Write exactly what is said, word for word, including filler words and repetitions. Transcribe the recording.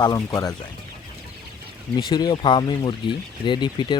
পালন করা যায়। মিশরীয় ফাওমি মুরগি রেডি ফিটের।